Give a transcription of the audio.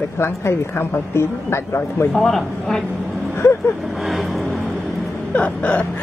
តែខ្លាំងហើយវាខាំខាងទាញដាច់រយថ្មិញ អត់។